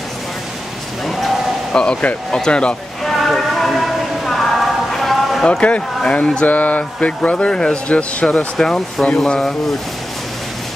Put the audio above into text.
Oh, okay. I'll turn it off. Okay, and Big Brother has just shut us down from food.